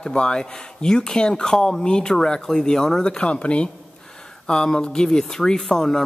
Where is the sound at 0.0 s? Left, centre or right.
Centre.